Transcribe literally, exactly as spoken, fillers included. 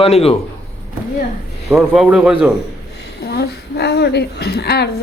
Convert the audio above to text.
নি গো? তোমার ফুয়া বুড়ি কয়জন? আমার। আট।